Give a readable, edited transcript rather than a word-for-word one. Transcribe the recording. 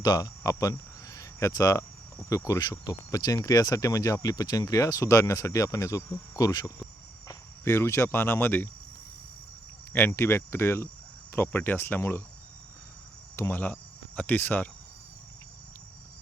आपण ह्याचा उपयोग करू शकतो. पचनक्रियासाठी म्हणजे आपली पचनक्रिया सुधारण्यासाठी आपण याचा उपयोग करू शकतो. पेरूच्या पानामध्ये अँटीबॅक्टेरियल प्रॉपर्टी असल्यामुळं तुम्हाला अतिसार.